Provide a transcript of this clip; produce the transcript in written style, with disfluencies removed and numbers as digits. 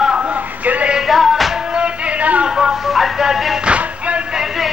كل إدارة اللي تنافق حتى تتمكن.